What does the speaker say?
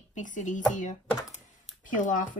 Makes it easy to peel off.